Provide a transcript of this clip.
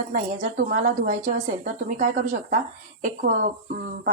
नाही आहे. जर तुम्हाला धुवायचे असेल तर तुम्ही काय करू शकता, एक.